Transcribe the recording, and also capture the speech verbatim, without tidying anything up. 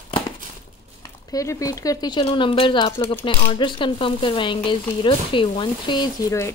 फिर रिपीट करती चलूँ नंबर्स, आप लोग अपने ऑर्डर्स कंफर्म करवाएंगे zero three one three zero eight.